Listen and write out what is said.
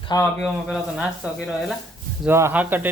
ખાવા પીવામાં પેલા તો નાસ્તો કર્યો. એલા જો આ હાકટ.